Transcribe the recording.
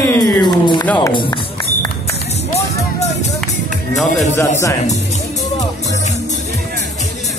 No. Not at that time.